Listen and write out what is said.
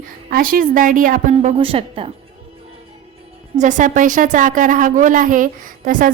अशीच दाढी आपण बघू शकता. जसा पैशाचा आकार हा गोल आहे तसा.